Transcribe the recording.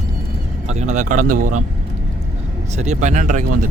பார்த்தீங்கன்னா அதை கடந்து போகிறோம். சரியாக 12:30க்கு வந்துட்டோம்.